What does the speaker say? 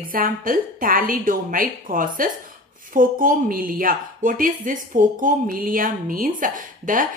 Example, thalidomide causes phocomelia. What is this phocomelia means? The